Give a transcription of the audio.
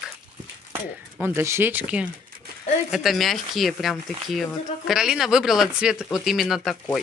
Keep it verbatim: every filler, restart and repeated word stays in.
Вон дощечки. Это мягкие, прям такие вот. Каролина выбрала цвет вот именно такой.